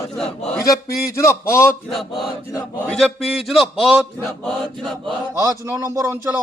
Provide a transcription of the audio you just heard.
BJP জিন্দাবাদ, BJP জিন্দাবাদ। আজ 9 নম্বর অঞ্চলে।